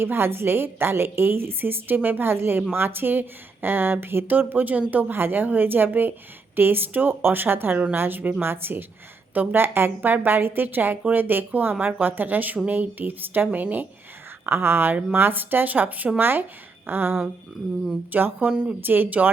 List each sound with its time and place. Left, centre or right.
0.0 s speech: right
14.4 s speech: right
18.1 s speech: right
18.8 s speech: right